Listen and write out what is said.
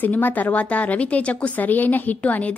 Cinema తర్వాత రవితేజకు సరియైన hit అనేది.